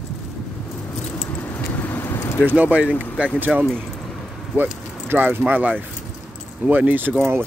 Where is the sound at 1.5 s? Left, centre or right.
Left.